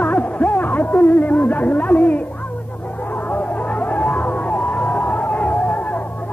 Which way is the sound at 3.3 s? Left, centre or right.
Left.